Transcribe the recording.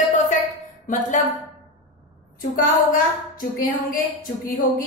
Perfect मतलब चुका होगा, चुके होंगे, चुकी होगी।